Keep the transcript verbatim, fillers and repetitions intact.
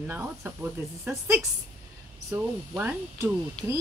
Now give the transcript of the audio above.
Now suppose this is a six. So one, two, three.